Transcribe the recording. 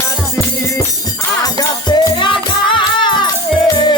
আছি আঘাতে আঘাতে।